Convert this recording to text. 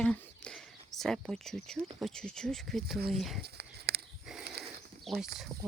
Все по чуть-чуть, по чуть-чуть квітує. Ось.